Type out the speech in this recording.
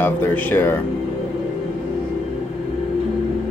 Have their share.